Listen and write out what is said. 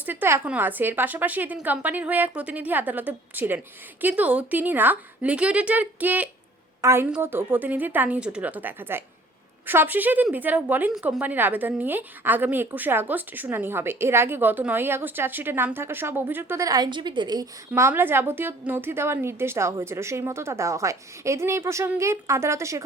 অস্তিত্ব এখনও আছে। এর পাশাপাশি এদিন কোম্পানির হয়ে এক প্রতিনিধি আদালতে ছিলেন, কিন্তু তিনি না লিকুইডেটর কে আইনগত প্রতিনিধি তা নিয়ে জটিলতা দেখা যায়। সবশেষে দিন বিচারক বলেন, কোম্পানির আবেদন নিয়ে আগামী 21শে আগস্ট শুনানি হবে। এর আগে গত 9ই আগস্ট চার্জশিটে নাম থাকা সব অভিযুক্তদের আইনজীবীদের এই মামলা যাবতীয় নথি দেওয়ার নির্দেশ দেওয়া হয়েছিল, সেই মতো তা দেওয়া হয়। এদিন এই প্রসঙ্গে আদালতে শেখর।